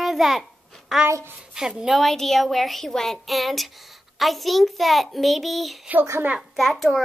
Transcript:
That I have no idea where he went, and I think that maybe he'll come out that door.